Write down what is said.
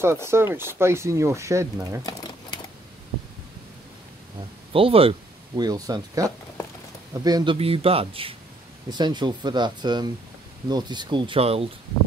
That's so much space in your shed now. Volvo wheel Santa Cat, a BMW badge, essential for that naughty school child.